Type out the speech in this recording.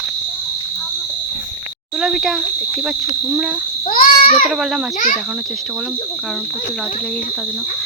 তুলাভিটা দেখতে পাচ্ছ তোমরা। যতটা পারলাম আজকে দেখানোর চেষ্টা করলাম, কারণ প্রচুর রাত লেগে গেছে তার জন্য।